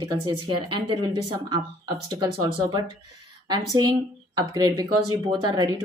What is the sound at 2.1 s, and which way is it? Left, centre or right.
Speech, centre.